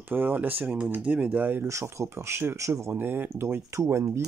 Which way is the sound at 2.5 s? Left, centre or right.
Right.